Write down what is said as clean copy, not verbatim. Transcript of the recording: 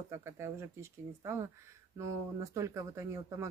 Когда уже птички не стало, но настолько вот они вот помогали.